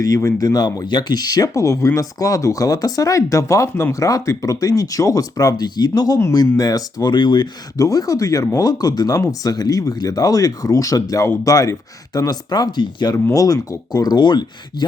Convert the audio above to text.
Рівень Динамо, як і ще половина складу. Галатасарай давав нам грати, проте нічого справді гідного ми не створили. До виходу Ярмоленко Динамо взагалі виглядало як груша для ударів. Та насправді Ярмоленко король.